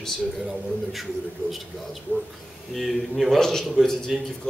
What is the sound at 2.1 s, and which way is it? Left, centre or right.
Speech, left.